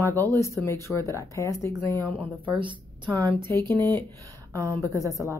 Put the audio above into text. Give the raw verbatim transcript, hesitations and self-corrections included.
My goal is to make sure that I pass the exam on the first time taking it, um, because that's a lot.